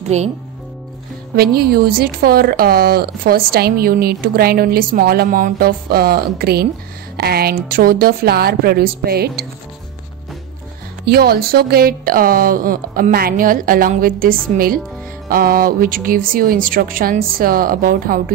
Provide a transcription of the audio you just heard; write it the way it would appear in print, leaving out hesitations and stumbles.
Grain. When you use it for first time, you need to grind only small amount of grain and throw the flour produced by it. You also get a manual along with this mill, which gives you instructions about how to